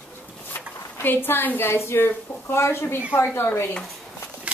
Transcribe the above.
Okay, time, guys. Your car should be parked already.